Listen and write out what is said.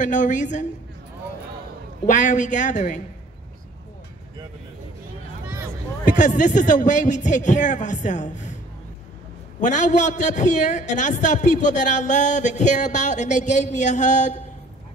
For no reason? Why are we gathering? Because this is the way we take care of ourselves. When I walked up here and I saw people that I love and care about and they gave me a hug,